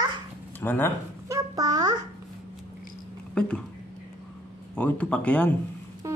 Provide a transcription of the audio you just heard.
Mana? Apa? Apa itu? Oh, itu pakaian.